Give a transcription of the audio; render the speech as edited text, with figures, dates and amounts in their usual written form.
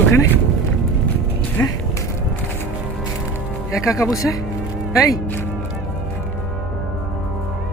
ওখানে? হ্যাঁ, একা একা বসে। এই।